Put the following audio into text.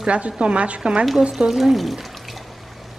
Extrato de tomate fica mais gostoso ainda.